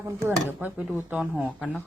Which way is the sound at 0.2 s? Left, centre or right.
Centre.